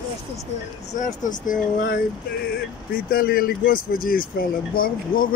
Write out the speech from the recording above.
Zašto ste pitali je li gospođi ispala? Bogu.